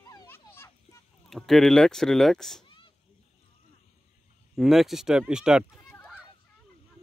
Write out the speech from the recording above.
Okay, relax, relax. Next step, start.